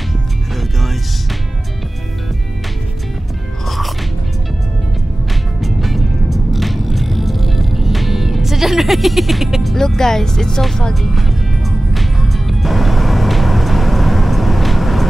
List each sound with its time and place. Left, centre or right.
3.6 s music: centre
5.6 s music: centre
9.8 s speech: centre
11.0 s music: centre